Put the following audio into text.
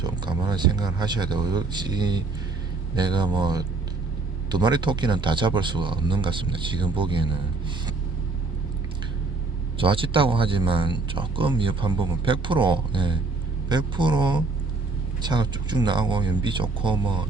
좀 감안할 생각을 하셔야 되고, 역시 내가 뭐 두 마리 토끼는 다 잡을 수가 없는 것 같습니다. 지금 보기에는 좋아졌다고 하지만 조금 미흡한 부분 100%, 예, 100% 차가 쭉쭉 나가고 연비 좋고 뭐.